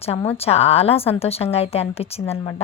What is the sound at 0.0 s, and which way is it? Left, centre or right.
A woman's voice, left.